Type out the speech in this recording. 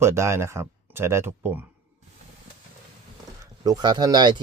ปิดได้นะครับ ใช้ได้ทุกปุ่ม ลูกค้าท่านใดท